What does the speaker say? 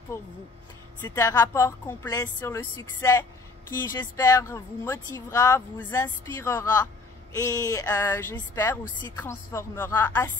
Pour vous. C'est un rapport complet sur le succès qui, j'espère, vous motivera, vous inspirera et j'espère aussi transformera assez.